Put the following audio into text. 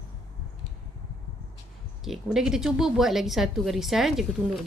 Okey, kemudian kita cuba buat lagi satu garisan. Cikgu tunduk.